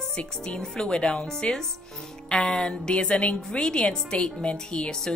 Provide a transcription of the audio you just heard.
16 fluid ounces. And there's an ingredient statement here. So